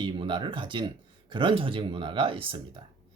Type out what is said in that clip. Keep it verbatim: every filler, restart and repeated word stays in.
문화를 가진 그런 조직 문화가 있습니다.